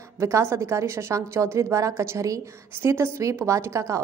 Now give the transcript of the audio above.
विकास अधिकारी शशांक चौधरी द्वारा कचहरी स्थित स्वीप वाटिका का